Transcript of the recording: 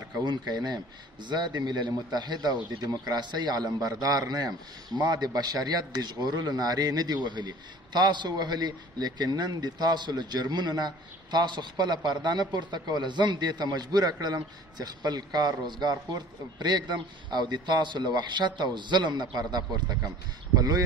کوونکی نه یم. زه د ملل متحد او د دیموکراسۍ علمبردار نه یم. ما د بشریت د ژغورلو نارې نه دي وهلي، تاسو وهلي، لیکن نن د تاسو له جرمونو نه تاسو خپله پرده نه پورته کوله، زه هم دې ته مجبوره کړلم چې خپل کار روزګار پرېږدم او د تاسو له وحشت او ظلم نه پرده پورته کړم. په لوی.